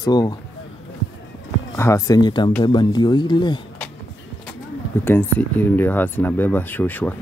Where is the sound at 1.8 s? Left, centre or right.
Centre.